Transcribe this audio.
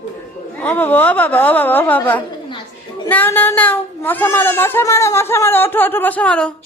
ও বাবা, ও বাবা, ও বাবা, ও বাবা, নাও নাও নাও, মশা মারো, মশা মারো, মশা মারো, ওঠো ওঠো, মশা মারো।